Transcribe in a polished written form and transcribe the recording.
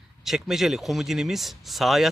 Çekmeceli komodinimiz sağ.